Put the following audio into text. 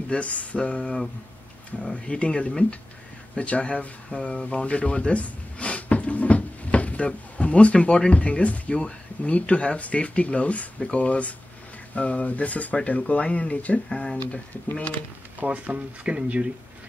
This heating element which I have wounded over this. The most important thing is you need to have safety gloves, because this is quite alkaline in nature and it may cause some skin injury.